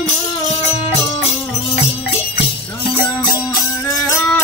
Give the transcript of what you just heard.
Rama Rama, Hare.